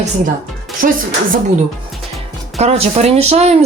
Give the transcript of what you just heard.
Як завжди. Щось забуду. Короче, перемішаємо.